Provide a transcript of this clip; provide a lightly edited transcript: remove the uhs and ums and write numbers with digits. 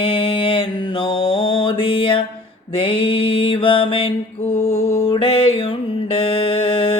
എന്നോതിയ ദൈവമെൻ കൂടെയുണ്ട്.